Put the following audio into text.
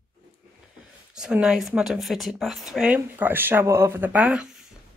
So nice modern fitted bathroom. You've got a shower over the bath.